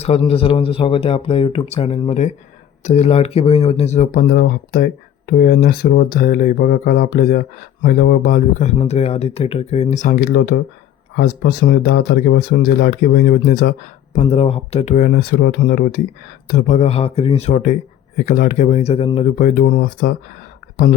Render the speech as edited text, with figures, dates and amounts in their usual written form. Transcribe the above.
नमस्कार, तुमचं सर्वांचं स्वागत आहे आपल्या यूट्यूब चॅनलमध्ये. तर लाडकी बहीण योजनेचा जो 15वा हप्ता आहे तो येण्यास सुरुवात झालेला आहे. बघा, काल आपल्या ज्या महिला व बाल विकास मंत्री आदित्य ठाकरे यांनी सांगितलं होतं, आजपासून म्हणजे 10 तारखेपासून जे लाडकी बहीण योजनेचा 15वा हप्ता आहे तो येण्यास सुरुवात होणार होती. तर बघा, हा स्क्रीनशॉट आहे एका लाडक्या बहिणीचा. त्यांना दुपारी 2 वाजता 15.